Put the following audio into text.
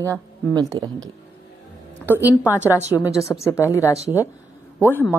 मिलती रहेंगी। तो इन 5 राशियों में जो सबसे पहली राशि है वो है।